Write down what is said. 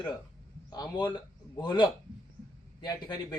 अमोल घोलप या ठिकाणी.